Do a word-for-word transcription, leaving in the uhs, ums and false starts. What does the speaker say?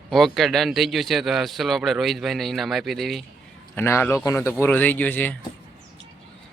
Okay, done થઈ ગયું છે. તો ચલો, આપણે રોહિતભાઈને ઇનામ આપી દેવી અને આ લોકોનું તો પૂરું થઈ ગયું છે.